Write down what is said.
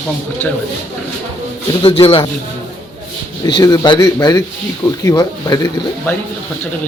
কম খরচায় হয়। এটা তো জেলা এসে বাইরে বাইরে কি কি হয় বাইরে গেলে? বাইরে গেলে খরচাটা।